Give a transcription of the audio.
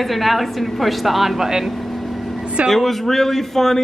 And Alex didn't push the on button. So it was really funny.